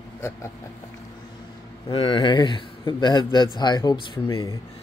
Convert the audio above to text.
Alright, that's high hopes for me.